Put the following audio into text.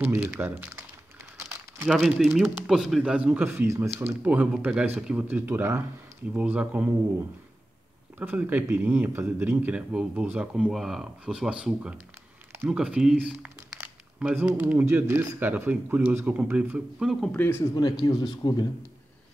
Comer, cara. Já inventei mil possibilidades, nunca fiz, mas falei, porra, eu vou pegar isso aqui, vou triturar e vou usar como pra fazer caipirinha, fazer drink, né? Vou usar como fosse o açúcar. Nunca fiz, mas um dia desse, cara, foi curioso que eu comprei, foi quando eu comprei esses bonequinhos do Scooby, né?